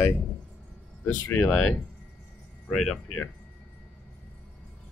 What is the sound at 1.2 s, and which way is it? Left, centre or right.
Speech, left.